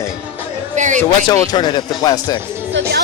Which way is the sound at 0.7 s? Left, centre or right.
Right.